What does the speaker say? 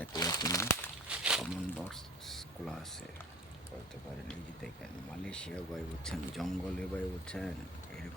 আপনার common box খোলা আছে বলতে পারেন। এই যে দেখেন মালয়েশিয়া ভাই বুঝছেন, জঙ্গলে ভাই বুঝছেন, এরকম।